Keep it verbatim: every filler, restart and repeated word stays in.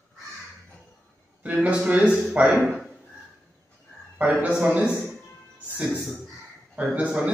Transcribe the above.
Three plus two is five, five plus one is six, five plus one.